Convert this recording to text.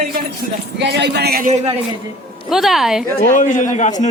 কোথায়? ওই যে গাছ।